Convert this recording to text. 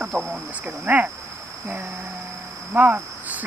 たと思うんですけどね。まあ。